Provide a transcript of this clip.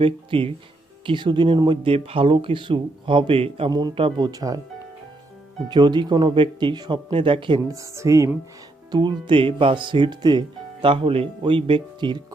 ব্যক্তির কিছুদিনের মধ্যে ভালো কিছু হবে এমনটা বোঝায়। যদি কোনো ব্যক্তি স্বপ্নে দেখেন সিম তুলতে বা ছিঁড়তে, তাহলে ওই ব্যক্তির।